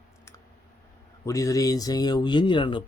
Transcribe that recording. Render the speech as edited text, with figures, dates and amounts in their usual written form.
우리들의 인생에 우연이란.